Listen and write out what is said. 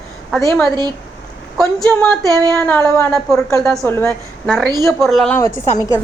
அதே மாதிரி கொஞ்சமாக தேவையான அளவான பொருட்கள் தான் சொல்லுவேன். நிறைய பொருளெல்லாம் வச்சு சமைக்கிறது.